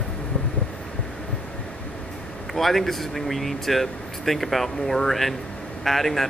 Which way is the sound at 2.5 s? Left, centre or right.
Centre.